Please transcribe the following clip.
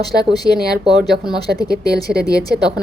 মশলা কষিয়ে নেওয়ার পর যখন মশলা থেকে তেল ছেড়ে দিয়েছে তখন